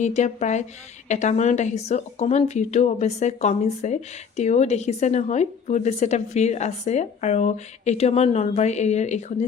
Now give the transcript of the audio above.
এতিয়া প্ৰায় এটামানত আহিছোঁ, অকণমান ভিৰটো অৱশ্যে কমিছে, তেও দেখিছে নহয় বহুত বেছি এটা ভিৰ আছে। আৰু এইটো আমাৰ নলবাৰী এৰিয়াৰ এইখনেই।